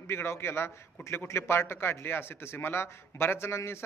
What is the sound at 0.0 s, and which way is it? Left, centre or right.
Speech, left.